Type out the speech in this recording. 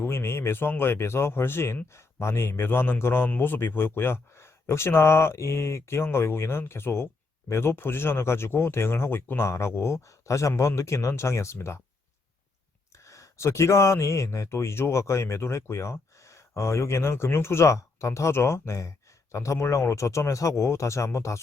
외국인이 매수한 거에 비해서 훨씬 많이 매도하는 그런 모습이 보였고요. 역시나 이 기관과 외국인은 계속 매도 포지션을 가지고 대응을 하고 있구나라고 다시 한번 느끼는 장이었습니다. 그래서 기관이 또 2조 가까이 매도를 했고요. 여기는 금융투자 단타죠. 네, 단타 물량으로 저점에 사고 다시 한번 다